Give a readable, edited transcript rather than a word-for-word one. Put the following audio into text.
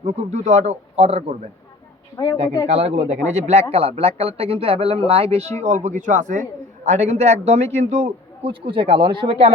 এবং খুব দ্রুত অর্ডার করবেন। দেখেন কালারগুলো দেখেন, এই যে black colour, black কালারটা কিন্তু অ্যাভেলেবল নাই বেশি, অল্প কিছু আছে। আর এটা কিন্তু একদমই কিন্তু কুচকুচে কালো, অনেক সময়।